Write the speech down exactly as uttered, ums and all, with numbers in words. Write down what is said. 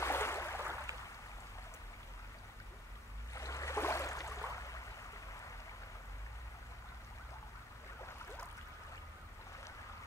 (no speech)